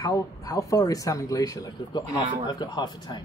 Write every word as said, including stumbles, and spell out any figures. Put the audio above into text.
How how far is Salmon Glacier? Like, we've got half. A, I've got half a tank.